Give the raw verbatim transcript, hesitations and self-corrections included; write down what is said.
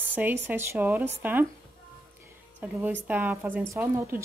seis, sete horas, tá? Só que eu vou estar fazendo só no outro dia.